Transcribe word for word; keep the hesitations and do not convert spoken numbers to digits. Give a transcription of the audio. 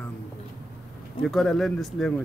You gotta learn this language.